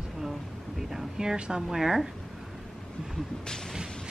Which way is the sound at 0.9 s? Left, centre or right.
Centre.